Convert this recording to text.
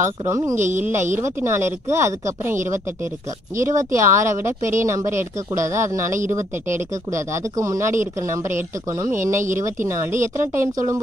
பார்க்குறோம். இங்கே இல்லை, 24 இருக்குது, அதுக்கப்புறம் 28 இருக்குது. 26ஐ விட பெரிய நம்பர் எடுக்கக்கூடாது, அதனால 28 எடுக்கக்கூடாது. அதுக்கு முன்னாடி இருக்கிற நம்பர் எடுத்துக்கணும். என்ன? 24. எத்தனை டைம் சொல்லும்?